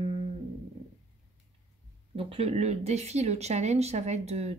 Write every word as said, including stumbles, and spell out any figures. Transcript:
Donc le, le défi, le challenge, ça va être de,